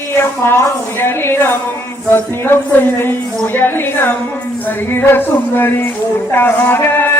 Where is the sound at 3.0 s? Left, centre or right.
Left.